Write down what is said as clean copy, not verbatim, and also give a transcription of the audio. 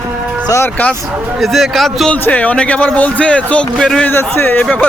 Sir, কাজ এই যে কাজ চলছে, অনেকে আবার বলছে চোখ বের হয়ে যাচ্ছে, এ ব্যাপারে।